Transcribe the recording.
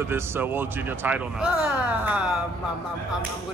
This World Junior title now? I'm